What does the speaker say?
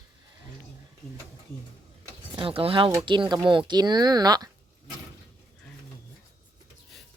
กินก็กิน เอากับเฮาบ่กินกับหมู่กินเนาะ